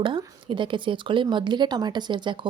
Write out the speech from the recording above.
ಕೂಡ ಇದಕ್ಕೆ ಸೇರಿಸ್ಕೊಳ್ಳಿ. ಮೊದಲಿಗೆ ಟೊಮ್ಯಾಟೊ ಸೇರ್ಸೋಕೆ.